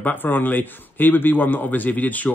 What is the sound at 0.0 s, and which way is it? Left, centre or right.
A man's voice, left.